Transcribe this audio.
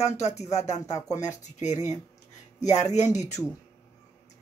Quand toi tu vas dans ta commerce, tu fais rien. Il n'y a rien du tout.